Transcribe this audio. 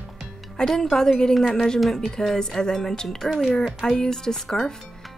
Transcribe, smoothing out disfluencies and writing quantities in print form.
I didn't bother getting that measurement because, as I mentioned earlier, I used a scarf.